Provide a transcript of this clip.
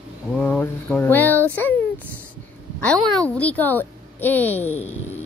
Well, I just gotta. Well, since I don't want to leak out A.